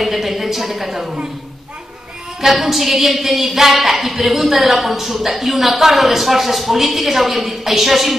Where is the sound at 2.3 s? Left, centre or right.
Centre.